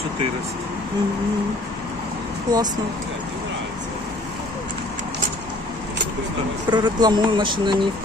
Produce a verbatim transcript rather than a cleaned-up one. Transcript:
чотириста. Угу. Класно. Прорекламуємо, що на ній.